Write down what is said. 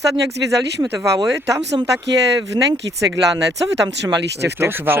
Ostatnio jak zwiedzaliśmy te wały, tam są takie wnęki ceglane. Co wy tam trzymaliście w tych wałach?